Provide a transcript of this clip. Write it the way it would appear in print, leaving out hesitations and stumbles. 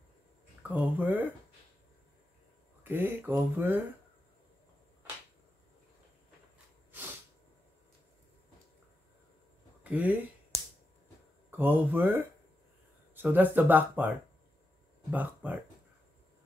Cover. Okay, cover. Okay. Cover. So that's the back part. Back part.